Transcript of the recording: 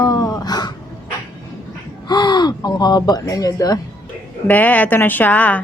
Ang haba na niya doon. Be, eto na siya.